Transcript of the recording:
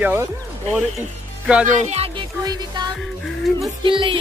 और इसका जो आगे कोई भी काम मुश्किल नहीं।